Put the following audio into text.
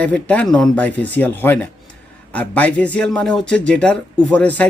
টাইপেরটা নন bifacial হয় না। আর bifacial মানে হচ্ছে যেটার উপরের সাইড।